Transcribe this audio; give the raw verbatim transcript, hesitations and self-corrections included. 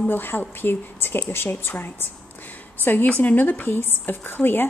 Will help you to get your shapes right. So using another piece of clear